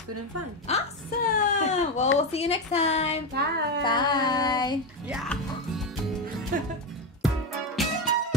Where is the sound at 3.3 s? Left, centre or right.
Right.